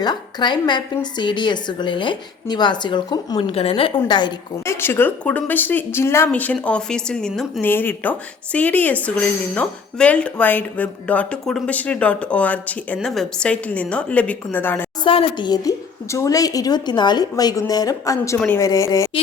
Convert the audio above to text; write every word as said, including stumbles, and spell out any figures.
Crime mapping C D എസുകളിലെ നിവാസികൾക്കും മുൻഗണന ഉണ്ടായിരിക്കും. അപേക്ഷകൾ കുടുംബശ്രീ ജില്ലാ മിഷൻ ഓഫീസിൽ നിന്നും നേരിട്ടോ സി ഡി എസുകളിൽ നിന്നോ World Wide Web dot Kudumbashree dot O R G എന്ന വെബ്സൈറ്റിൽ നിന്നോ ലഭിക്കുന്നതാണ്. അവസാന തീയതി ജൂലൈ ഇരുപത്തിനാല് വൈകുന്നേരം അഞ്ചു മണി വരെ.